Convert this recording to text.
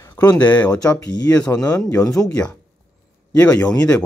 그런데 어차피 2에서는 연속이야. 얘가 0이 돼버려.